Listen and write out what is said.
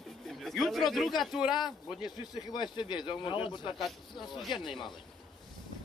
Jutro druga tura, bo nie wszyscy chyba jeszcze wiedzą, może bo taka na Studziennej mamy.